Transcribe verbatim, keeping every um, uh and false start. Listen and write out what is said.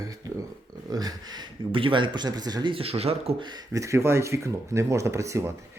Будівельник почне працювати, жаліється, що жарко, відкривають вікно, не можна працювати.